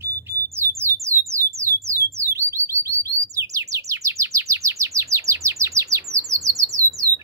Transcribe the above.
(no speech)